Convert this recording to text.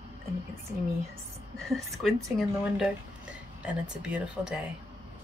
And you can see me squinting in the window, and it's a beautiful day.